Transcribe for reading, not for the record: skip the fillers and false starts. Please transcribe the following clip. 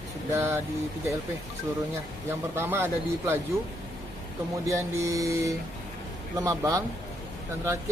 Sudah di 3 LP seluruhnya. Yang pertama ada di Plaju, kemudian di Lemabang, dan terakhir